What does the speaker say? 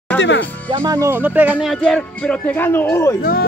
Ya, mano, no te gané ayer, pero te gano hoy.